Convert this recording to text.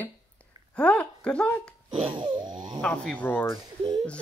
Huh? Good luck! Off he roared.